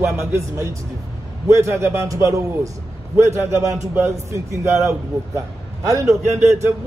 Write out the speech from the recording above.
Amagezi mayitirivu, gwetaaga bantu balowooza, gwetaaga bantu ba thinking aloud bokka. Ali ndooke ndeete.